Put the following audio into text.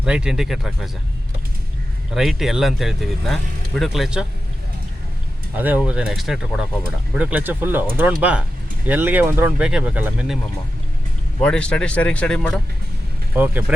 Right indicator ಹಾಕ್ ರಾಜ. Right ಎಲ್ಲ ಅಂತ ಹೇಳ್ತೀವಿ ಇದನ್ನ. ಬಿಡು ಕ್ಲಚ್ಚು, ಅದೇ ಹೋಗುತ್ತೆ. ಎಕ್ಸ್ಲೇಟ್ರ್ ಕೊಡೋಕೆ ಹೋಗ್ಬೇಡ. ಬಿಡು ಕ್ಲಚ್ಚು ಫುಲ್ಲು. ಒಂದು ರೌಂಡ್ ಬಾ. ಎಲ್ಲಿಗೆ ಒಂದು ರೌಂಡ್ ಬೇಕೇ ಬೇಕಲ್ಲ minimum. Body steady, steering steady ಮಾಡು. ಓಕೆ.